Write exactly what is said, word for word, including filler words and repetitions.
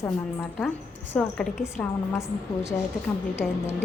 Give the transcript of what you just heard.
అనమాట. సో అక్కడికి శ్రావణ మాసం పూజ అయితే కంప్లీట్ అయిందండి.